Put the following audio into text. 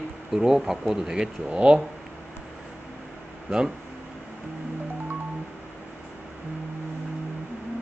으로 바꿔도 되겠죠. 그 다음.